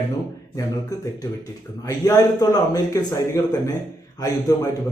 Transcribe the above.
ഞങ്ങൾക്ക് തെറ്റുപറ്റിയിരിക്കുന്നു. 5000-ത്തോളം അമേരിക്കൻ സൈനികർ തന്നെ ആ യുദ്ധവുമായിട്ട്.